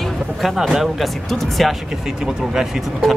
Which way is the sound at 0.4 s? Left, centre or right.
Centre.